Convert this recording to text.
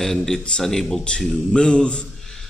And it's unable to move.